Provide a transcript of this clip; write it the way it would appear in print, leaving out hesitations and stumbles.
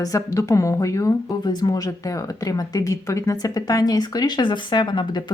За допомогою ви зможете отримати відповідь на це питання, і, скоріше за все, вона буде.